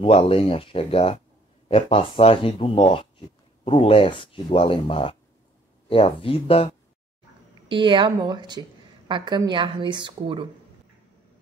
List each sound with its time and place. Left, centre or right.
0.0 s speech: left
7.7 s a woman's voice: right